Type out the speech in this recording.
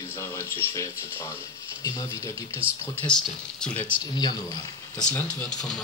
Immer wieder gibt es Proteste, zuletzt im Januar. Das Land wird vom